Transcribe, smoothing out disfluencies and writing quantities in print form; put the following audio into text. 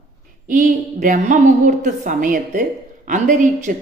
ഈ ബ്രഹ്മമുഹൂർത്ത സമയത്ത് അന്തരീക്ഷത്തിൽ